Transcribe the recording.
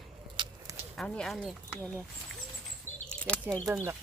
เอานี่ เอานี่ เนี่ย เดี๋ยวสิให้เบิ่งดอก